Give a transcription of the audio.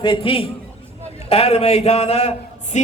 Fetih Er Meydanı.